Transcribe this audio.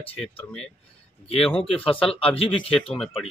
क्षेत्र में गेहूं की फसल अभी भी खेतों में पड़ी।